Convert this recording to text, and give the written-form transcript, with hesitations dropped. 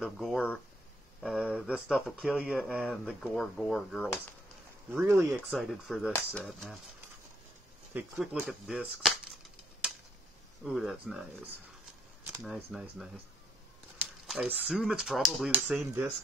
Of Gore, This Stuff Will Kill You, and the Gore Gore Girls. Really excited for this set, man. Take a quick look at the discs. Ooh, that's nice. Nice, nice, nice. I assume it's probably the same disc.